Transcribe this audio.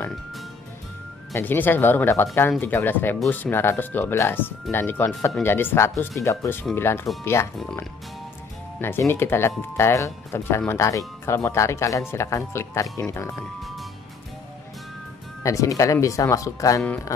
Nah, di sini saya baru mendapatkan 13.912 dan dikonvert menjadi 139 rupiah, teman-teman. Nah, di sini kita lihat detail atau misalnya mau tarik. Kalau mau tarik kalian silakan klik tarik ini, teman-teman. Nah, di sini kalian bisa masukkan